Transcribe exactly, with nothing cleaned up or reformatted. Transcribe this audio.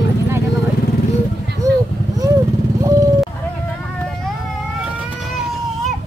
Cái này cho nó.